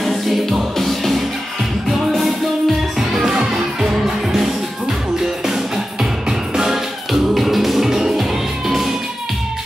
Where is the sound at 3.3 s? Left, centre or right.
Centre.